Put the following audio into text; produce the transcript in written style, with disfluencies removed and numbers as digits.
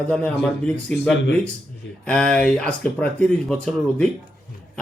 জানে আমার bricks silver bricks আজকে প্রায় 30 বছরের অধিক।